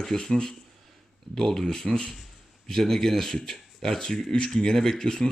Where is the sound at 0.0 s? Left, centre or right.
Centre.